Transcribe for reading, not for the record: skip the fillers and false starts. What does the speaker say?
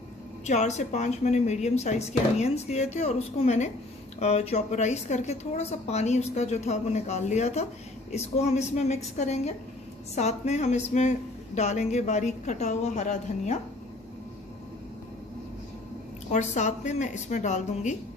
4 से 5 मैंने medium size के अनियंस लिए थे और उसको मैंने चॉपराइज करके थोड़ा सा पानी उसका जो था वो निकाल लिया था। इसको हम इसमें मिक्स करेंगे। साथ में हम इसमें डालेंगे बारीक कटा हुआ हरा धनिया और साथ में मैं इसमें डाल दूंगी।